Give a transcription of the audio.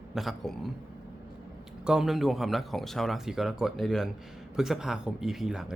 นะครับผม ก็เริ่มดวงความรักของชาวราศีกรกฎในเดือนพฤษภาคม EP หลัง